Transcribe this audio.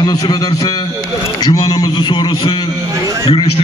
Nasip ederse Cuma namazı sonrası güreşte.